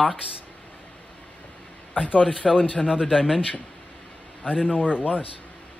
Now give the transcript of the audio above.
Box. I thought it fell into another dimension. I didn't know where it was.